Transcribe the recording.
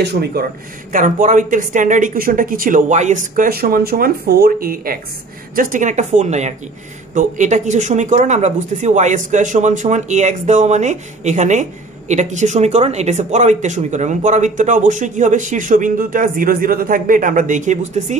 সমীকরণ, কারণ পরাবৃত্তের স্ট্যান্ডার্ড ইকুয়েশনটা কি ছিল? ওয়াই স্কোয়ার সমান সমান 4ax, just এখানে একটা 4 নাই আর কি। তো এটা কিসের সমীকরণ আমরা বুঝতেছি, ওয়াই স্কোয়ার সমান সমান ax দেওয়া মানে এখানে এটা কিসের সমীকরণ? এটা হচ্ছে পরাবৃত্তের সমীকরণ, এবং পরাবৃত্তটা অবশ্যই কি হবে? শীর্ষবিন্দুটা 0 0-তে থাকবে, এটা আমরা দেখেই বুঝতেছি।